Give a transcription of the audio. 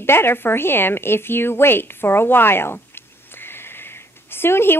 Better for him if you wait for a while. Soon he